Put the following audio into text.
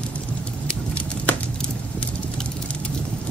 (no speech)